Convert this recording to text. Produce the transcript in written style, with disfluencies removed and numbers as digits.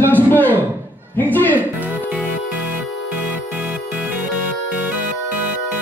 신부 행진!